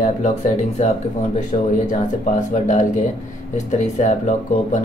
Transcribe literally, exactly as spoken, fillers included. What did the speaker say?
App lock setting से आपके phone पे शो हो रही है, जहाँ से पासवर्ड डाल के इस तरीके से ऐप लॉक को ओपन।